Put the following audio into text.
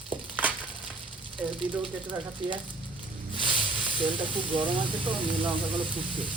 দিয়ে দেবো কেটে রাখা পেঁয়াজ। তেলটা খুব গরম আছে তো, লঙ্কাগুলো ফুটছে।